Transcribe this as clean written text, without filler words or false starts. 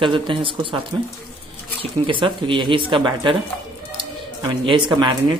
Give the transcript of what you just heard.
कर देते हैं इसको साथ में चिकन के साथ, क्योंकि यही इसका बैटर है, I mean यही इसका मैरिनेट।